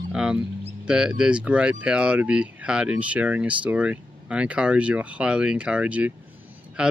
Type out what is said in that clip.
There's great power to be had in sharing a story. I encourage you, I highly encourage you. How